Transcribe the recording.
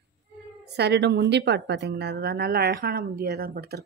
சாரியோட முந்தி பார்ட் பார்த்தீங்கன்னா அதுதான் நல்ல அழகான முந்தியாக தான் கொடுத்துருக்காங்க.